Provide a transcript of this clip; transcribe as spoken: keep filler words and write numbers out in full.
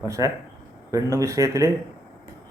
പക്ഷേ പെണ്ണ് വിഷയത്തിൽ.